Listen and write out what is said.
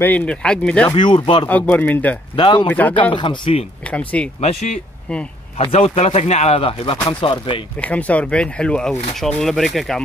باين الحجم ده. ده pure برضه. أكبر من ده. السوق بتاع ده المفروض كان ب 50. ب 50. ماشي. هتزود 3 جنيه على ده يبقى ب 45. ب 45. حلو قوي ما شاء الله، الله يبارك لك يا عم.